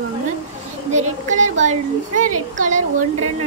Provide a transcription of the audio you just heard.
இந்த red colour ball இருந்துச்சுன்னா red colour 1 run.